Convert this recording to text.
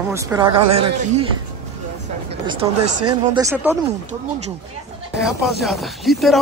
Vamos esperar a galera aqui. Eles estão descendo, vão descer todo mundo junto. É, rapaziada, literalmente.